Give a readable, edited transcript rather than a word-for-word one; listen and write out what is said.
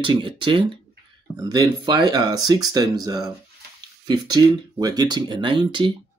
Getting a 10, and then 6 times 15, we're getting a 90.